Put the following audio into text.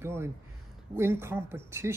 Going in competition.